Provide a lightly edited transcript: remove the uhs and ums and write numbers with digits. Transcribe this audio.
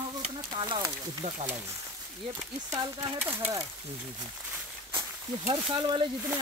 होगा उतना काला होगा। उतना काला होगा। ये इस साल का है तो हरा है। ये हर साल वाले जितने।